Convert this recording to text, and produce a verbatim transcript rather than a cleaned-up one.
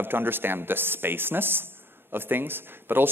To understand the spaceness of things, but also.